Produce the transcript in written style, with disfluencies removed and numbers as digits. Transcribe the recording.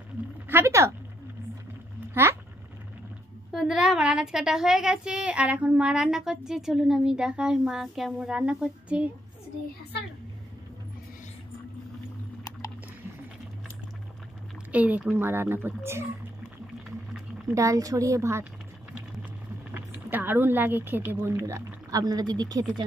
খাবি তো? হ্যাঁ বন্ধুরা, আমার আনাজ কাটা হয়ে গেছে, আর এখন মা রান্না করছে। চলুন আমি দেখাই মা কেমন রান্না করছে। এই দেখুন মা রান্না করছে, ডাল ছড়িয়ে ভাত, দারুণ লাগে খেতে বন্ধুরা, আপনারা যদি খেতে চান।